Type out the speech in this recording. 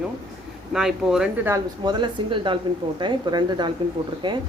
நான் இப்போது 2 டால்பின், முதல்ல சிங்கிள் டால்பின் போட்டேன், இப்போ 2 டால்பின் போட்டிருக்கேன்.